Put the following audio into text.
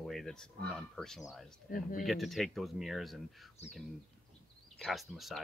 Way that's non-personalized. And we get to take those mirrors and we can cast them aside.